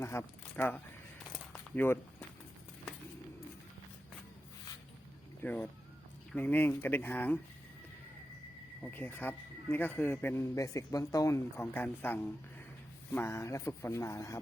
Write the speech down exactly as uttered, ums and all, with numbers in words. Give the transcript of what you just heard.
นะครับ ก็ หยุด หยุด นิ่งๆ กระดิกหาง โอเคครับ นี่ก็คือเป็น basic เบื้องต้นของการสั่ง หมาและฝึกฝนหมานะครับ